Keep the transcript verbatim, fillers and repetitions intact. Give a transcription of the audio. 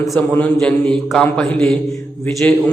म्हणून ज्यांनी काम पाहिले विजय.